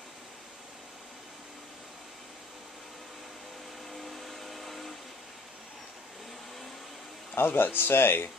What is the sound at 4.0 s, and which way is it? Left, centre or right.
Vehicle, centre.